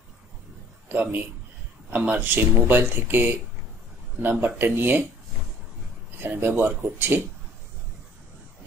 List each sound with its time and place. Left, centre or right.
0.8 s a man's voice: right
6.1 s speech: right